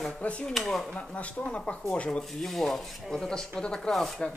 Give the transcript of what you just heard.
Спроси у него, на что она похожа, вот его, вот эта краска.